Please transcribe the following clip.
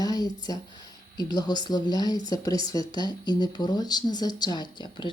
І благословляється пресвяте і непорочне зачаття.